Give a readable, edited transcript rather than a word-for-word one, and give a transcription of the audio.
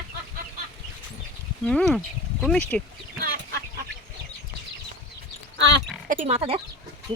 খুব মিষ্টি। তুই মাথা দেখ।